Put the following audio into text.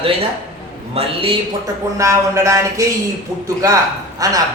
అర్థమైందా? మళ్ళీ పుట్టకుండా ఉండడానికే ఈ పుట్టుక అని.